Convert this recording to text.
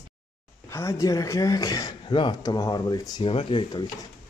Hát gyerekek, leadtam a harmadik címemet, ja itt a lift.